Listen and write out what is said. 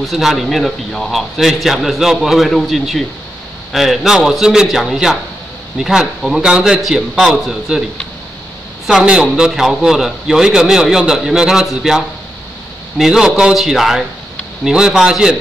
不是它里面的笔哦哈，所以讲的时候不会被录进去。哎，那我顺便讲一下，你看我们刚刚在简报者这里，上面我们都调过了，有一个没有用的，有没有看到指标？你如果勾起来，你会发现。